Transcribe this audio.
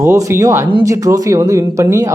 ட்ரோஃபியும் 5 ட்ரோஃபியை வந்து வின் பண்ணி.